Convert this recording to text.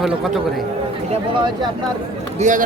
হলো কত করে? এটা বলা হয়েছে আপনার 2000।